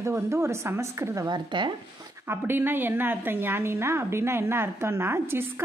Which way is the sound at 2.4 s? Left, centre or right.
Right.